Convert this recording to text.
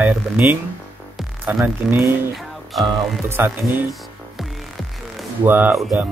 Air bening, karena gini untuk saat ini gua udah.